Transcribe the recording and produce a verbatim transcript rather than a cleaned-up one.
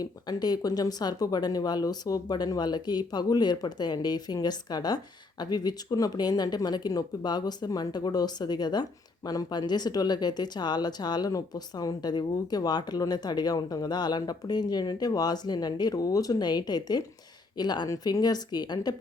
అంటే కొంచెం సర్పు పడని వాళ్ళు, సోప్ పడని వాళ్ళకి పగుళ్ళు ఏర్పడతాయండి ఫింగర్స్ కాడ. అవి విచ్చుకున్నప్పుడు ఏంటంటే మనకి నొప్పి బాగా వస్తే మంట కూడా వస్తుంది కదా. మనం పనిచేసేటోళ్ళకైతే చాలా చాలా నొప్పి వస్తూ ఉంటుంది. ఊరికే వాటర్లోనే తడిగా ఉంటాం కదా. అలాంటప్పుడు ఏం చేయండి అంటే వాజ్లిన్ అండి, రోజు నైట్ అయితే ఇలా ఫింగర్స్కి అంటే.